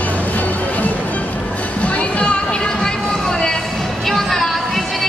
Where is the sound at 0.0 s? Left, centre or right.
Left.